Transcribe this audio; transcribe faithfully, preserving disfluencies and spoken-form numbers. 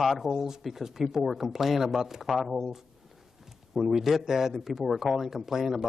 Potholes because people were complaining about the potholes. When we did that, then people were calling, complaining about.